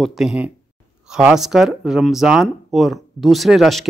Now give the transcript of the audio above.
होते हैं, ख़ासकर रमज़ान और दूसरे रश के।